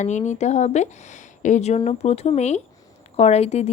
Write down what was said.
বানিয়ে নিতে হবে। এর জন্য প্রথমেই কড়াইতে।